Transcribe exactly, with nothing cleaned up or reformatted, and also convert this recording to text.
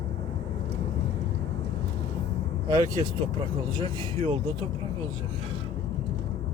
Herkes toprak olacak, yolda toprak olacak.